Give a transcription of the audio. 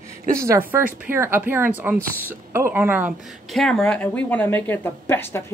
This is our first appearance on camera, and we want to make it the best appearance.